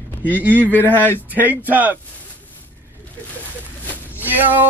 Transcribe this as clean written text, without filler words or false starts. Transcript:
He even has tank top. Yo.